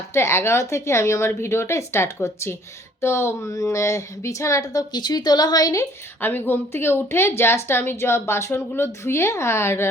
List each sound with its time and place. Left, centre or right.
0.1 s a woman's voice: left
3.4 s speech: left
6.2 s a woman's voice: left